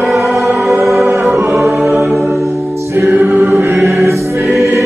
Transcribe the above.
To his feet.